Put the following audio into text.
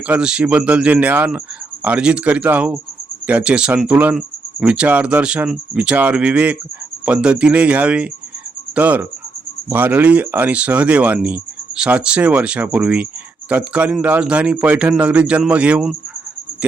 एकादशीबद्दल जे ज्ञान अर्जित करीत आहोत त्याचे संतुलन, विचारदर्शन, विचार विवेक पद्धतीने घ्यावे. तर भाडळी आणि सहदेवांनी 700 वर्षापूर्वी तत्कालीन राजधानी पैठण नगरीत जन्म घेऊन.